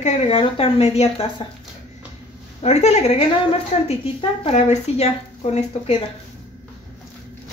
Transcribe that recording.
Que agregar otra media taza. Ahorita le agregué nada más tantitita para ver si ya con esto queda.